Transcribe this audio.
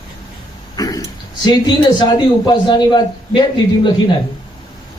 સીધી ને સાદી ઉપાસનાની વાત બે જ લીટીમાં લખી નાખી.